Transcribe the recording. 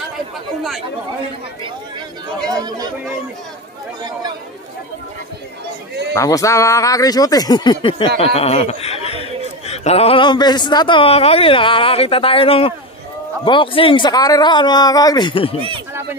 Tapos na mga kaagri shooting. Dalawang beses na to mga kaagri. Nakakakita tayo ng boxing sa karerahan mga kaagri.